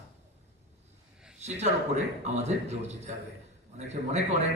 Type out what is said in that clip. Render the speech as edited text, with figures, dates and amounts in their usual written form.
সেটার উপরে আমাদের জোর দিতে হবে। অনেকে মনে করেন।